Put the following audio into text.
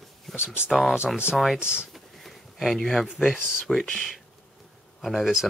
You've got some stars on the sides, and you have this, which I know there's a